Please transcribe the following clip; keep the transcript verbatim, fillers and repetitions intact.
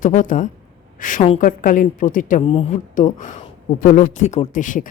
বাস্তবতা সংকটকালীন প্রতিটা মুহূর্ত উপলব্ধি করতে শেখায়।